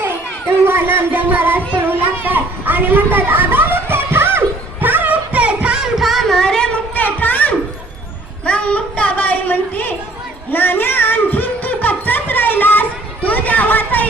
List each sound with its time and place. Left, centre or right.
0.0 s music: right; by 5.9 s centre
6.0 s singing: centre
6.9 s a sound: left